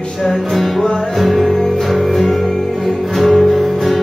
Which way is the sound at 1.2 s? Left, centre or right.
Centre.